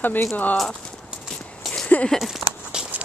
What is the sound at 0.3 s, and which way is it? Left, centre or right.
Speech, left.